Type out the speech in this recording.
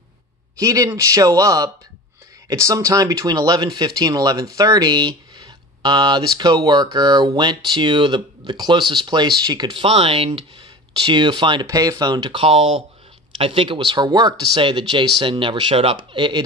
He didn't show up. It's sometime between 11:15 and 11:30. This coworker went to the closest place she could find to find a payphone to call, I think it was her work, to say that Jason never showed up.